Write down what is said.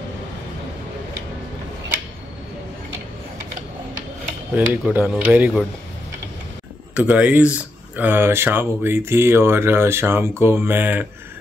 Very good Anu, very good. तो guys शाम हो गई थी और शाम को मैं